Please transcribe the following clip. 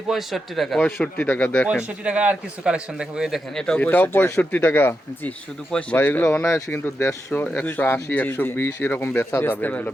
65 টাকা। 65 টাকা দেখেন। 65 টাকা। আর কিছু কালেকশন দেখাবো, এই দেখেন, এটাও এটাও 65 টাকা। জি, শুধু 65। ভাই, এগুলো অনায়াসে কিন্তু 150, 180, 120 এরকম বেচা যাবে এগুলো।